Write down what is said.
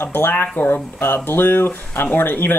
A black or a blue, or even